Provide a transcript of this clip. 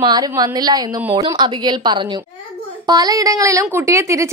ആരും വന്നില്ല എന്നും മോളും അബിഗേൽ പറഞ്ഞു. പലയിടങ്ങളിലും കുട്ടിയെ തിരിച്ച്.